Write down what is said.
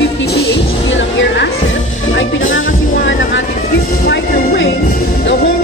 50PH bilang air asset ay pinangangasiwaan ng ating 5th Fighter Wing, the Home.